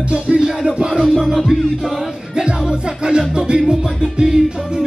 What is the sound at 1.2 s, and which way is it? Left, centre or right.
Music, centre.